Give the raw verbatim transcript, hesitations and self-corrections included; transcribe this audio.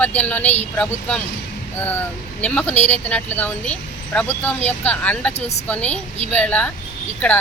నేపథ్యంలోనే ఈ ప్రభుత్వం ఆ, నిమ్మకు నీరెత్తినట్లుగా ఉంది. ప్రభుత్వం యొక్క అండ చూసుకొని ఈవేళ ఇక్కడ.